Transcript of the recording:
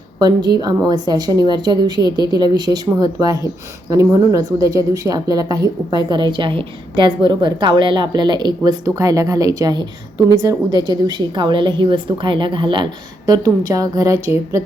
पण जी अमावस्या शनिवारच्या दिवशी येते तिला विशेष महत्त्व आहे आणि म्हणूनच उद्याच्या दिवशी आपल्याला काही उपाय करायचे आहे. त्याचबरोबर कावळ्याला आपल्याला एक वस्तू खायला घालायची आहे. तुम्ही जर उद्याच्या दिवशी कावळ्याला ही वस्तू खायला घालाल तर तुमच्या घराचे